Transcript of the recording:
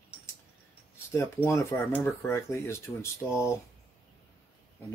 Step one, if I remember correctly, is to install a